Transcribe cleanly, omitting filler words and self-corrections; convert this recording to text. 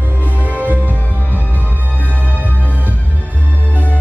(no speech)